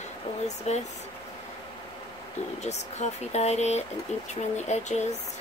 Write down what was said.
Elizabeth. I just coffee dyed it and inked around the edges.